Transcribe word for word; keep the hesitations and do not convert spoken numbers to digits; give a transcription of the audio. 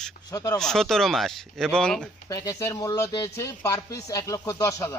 সতেরো মাস। সতেরো মাস এবং প্যাকেজের মূল্য দিয়েছি পার পিস এক লক্ষ দশ হাজার।